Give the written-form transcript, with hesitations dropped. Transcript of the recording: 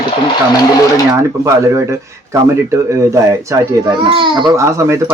ഇപ്പം കമൻറ്റിലൂടെ ഞാനിപ്പം പലരുമായിട്ട് കമന്റ് ഇട്ട് ഇതായി ചാറ്റ് ചെയ്തായിരുന്നു. അപ്പം ആ സമയത്ത്.